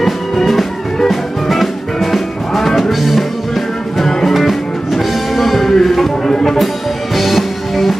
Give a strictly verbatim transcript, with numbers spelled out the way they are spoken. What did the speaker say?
I drink a little beer in tavern, sing a little beer.